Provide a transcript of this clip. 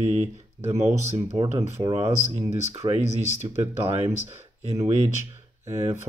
Be the most important for us in these crazy, stupid times in which, for